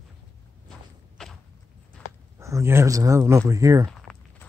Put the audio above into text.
Oh yeah, there's another one over here.